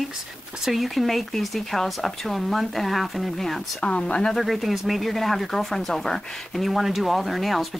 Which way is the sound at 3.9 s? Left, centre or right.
Left.